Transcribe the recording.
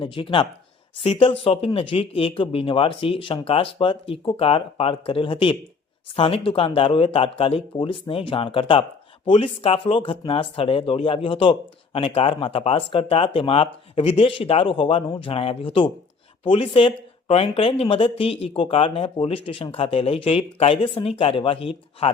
નજીકના શીતલ શોપિંગ નજીક એક બિનવારસી શંકાસ્પદ eco car park કરેલ હતી. સ્થાનિક દુકાનદારોએ તાત્કાલિક પોલીસને જાણ કરતા પોલીસ કાફલો ઘટના સ્થળે દોડી આવ્યો હતો અને કારમાં તપાસ કરતા તેમાં વિદેશી દારૂ હોવાનું જણાઈ આવ્યું હતું. પોલીસે ટોઈંગ ક્રેનની મદદથી ઇકો કારને પોલીસ સ્ટેશન ખાતે લઈ જઈ કાયદેસરની કાર્યવાહી હાથ.